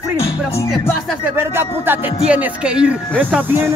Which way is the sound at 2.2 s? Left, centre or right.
Centre.